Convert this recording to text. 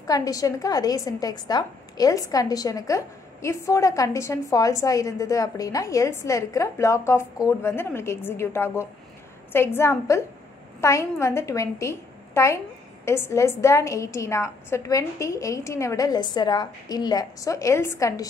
கண்டிஷனுக்கு அதே சின்டெக்ஸ் தான். எல்ஸ் கண்டிஷனுக்கு இஃபோட கண்டிஷன் ஃபால்ஸாக இருந்தது அப்படின்னா எல்ஸில் இருக்கிற black of code வந்து நம்மளுக்கு எக்ஸிக்யூட் ஆகும். So example, time வந்து 20, time is less than 18ஆ? So 20 18ஐ விட லெஸ்ஸரா? இல்லை. So else condition.